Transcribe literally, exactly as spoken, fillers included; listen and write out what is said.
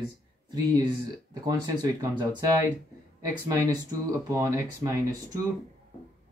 three is the constant, so it comes outside. X minus two upon x minus two.